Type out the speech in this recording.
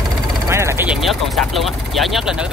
Máy này là cái dàn nhớt còn sạch luôn á, dở nhớt lên nữa.